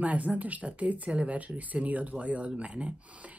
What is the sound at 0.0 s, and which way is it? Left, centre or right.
Speech, right.